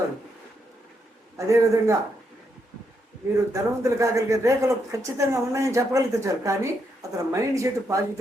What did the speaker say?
అదేవిధంగా మీరు ధనవంతులు కాగలిగే రేఖలు ఖచ్చితంగా ఉన్నాయని చెప్పగలిగితే చాలు. కానీ అతని mind set positive.